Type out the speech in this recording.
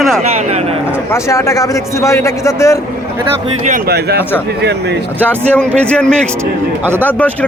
না? না না না। আচ্ছা, পাশে আটা গাভি দেখছি ভাই, এটা কি জাতের? এটা ফিজিয়ান ভাই, jersey Friesian mix. Jersey এবং ফ্রিজিয়ান মিক্সড। আচ্ছা, দাঁত বয়স?